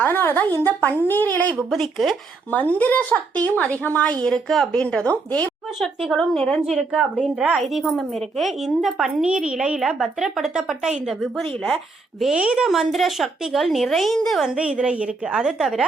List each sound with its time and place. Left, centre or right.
0.0 s speech: left
1.5 s a woman's voice: centre
2.5 s a woman's voice: centre
6.0 s a woman's voice: centre
6.6 s a woman's voice: centre
12.2 s a woman's voice: centre